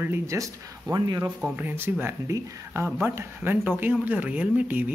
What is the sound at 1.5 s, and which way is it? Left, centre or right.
Speech, right.